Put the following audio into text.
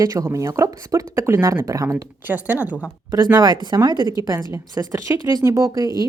Для чого мені окроп, спирт та кулінарний пергамент? Частина друга. Признавайтеся, маєте такі пензлі? Все стирчить в різні боки і